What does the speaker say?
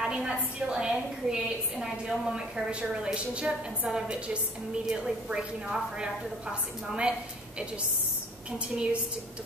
Adding that steel in creates an ideal moment curvature relationship instead of it just immediately breaking off right after the plastic moment. It just continues to